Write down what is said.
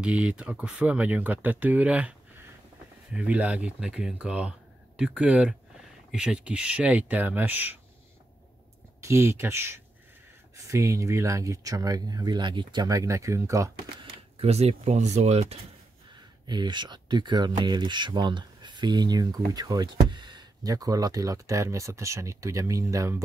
Akkor fölmegyünk a tetőre, világít nekünk a tükör, és egy kis sejtelmes, kékes fény világítja meg nekünk a középkonzolt, és a tükörnél is van fényünk, úgyhogy gyakorlatilag természetesen itt ugye minden.